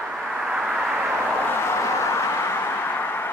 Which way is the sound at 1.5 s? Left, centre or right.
Left.